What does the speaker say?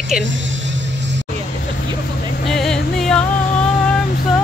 Chicken. Yeah, it's a beautiful day. In the arms.